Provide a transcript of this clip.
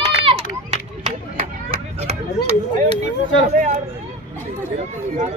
चलो।